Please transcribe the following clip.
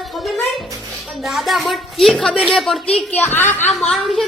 ખબર નહીં, પણ દાદા, મને ઈ ખબર નહીં પડતી કે આ મારું છે.